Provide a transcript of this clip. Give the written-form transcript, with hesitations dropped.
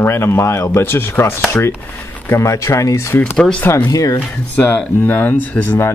Ran a mile, but it's just across the street. Got my Chinese food. First time here. It's Nunns. This is not